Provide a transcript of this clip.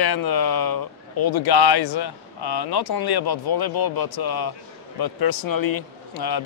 All the guys, not only about volleyball, but personally.